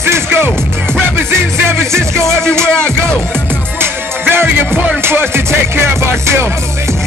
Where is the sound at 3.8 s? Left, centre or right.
Right.